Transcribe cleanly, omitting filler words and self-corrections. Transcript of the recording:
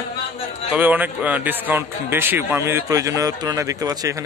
তবে অনেক ডিসকাউন্ট বেশি আমি প্রয়োজনীয় তুলনায় দেখতে পাচ্ছি এখানে।